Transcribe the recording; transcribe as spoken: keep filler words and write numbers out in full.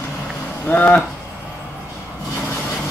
Nah.